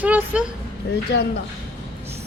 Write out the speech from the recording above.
추러스? 결제한다.